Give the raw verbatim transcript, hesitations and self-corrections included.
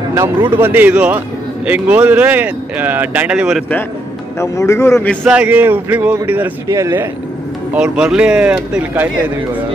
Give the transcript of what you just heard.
ನಮ್ಮ ರೂಟ್ ಬಂದು ಇದು, ಹೆಂಗೆ ಹೋದ್ರೆ ದಾಂಡೇಲಿ ಬರುತ್ತೆ. ನಮ್ಮ ಹುಡುಗರು ಮಿಸ್ ಆಗಿ ಹುಬ್ಳಿಗೆ ಹೋಗ್ಬಿಟ್ಟಿದ್ದಾರೆ ಸಿಟಿಯಲ್ಲಿ. ಅವ್ರು ಬರಲಿ ಅಂತ ಇಲ್ಲಿ ಕಾಯ್ತಾ ಇದೀವಿ ಇವಾಗ.